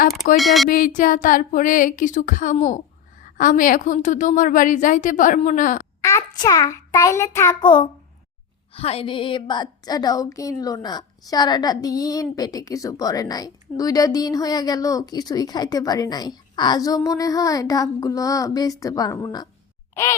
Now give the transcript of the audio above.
ডাব কয়টা বেচা তারপরে কিছু খামো। আমি এখন তো তোমার বাড়ি যাইতে পারবো না। আচ্ছা, তাইলে থাকো। হায় রে, বাচ্চাটাও কিনলো না। সারাটা দিন পেটে কিছু পড়ে নাই, দুইটা দিন হয়ে গেল কিছুই খাইতে পারি নাই। আজও মনে হয় ডাবগুলো বেচতে পারবো না। এই।